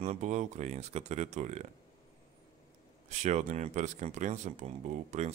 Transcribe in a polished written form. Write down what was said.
Була українська територія. Ще одним імперським принципом був принцип.